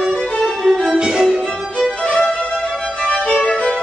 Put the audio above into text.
(no speech)